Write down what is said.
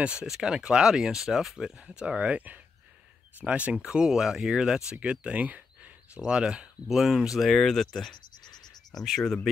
It's kind of cloudy and stuff, but it's all right. It's nice and cool out here. That's a good thing. There's a lot of blooms there that I'm sure the